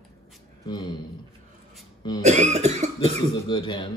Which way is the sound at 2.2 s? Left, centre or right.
Right.